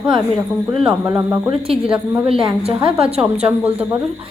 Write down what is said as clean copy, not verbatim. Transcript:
আমি এরকম করে লম্বা লম্বা করে ঠিক যেরকমভাবে ল্যাংচা হয় বা চমচম বলতে পারো।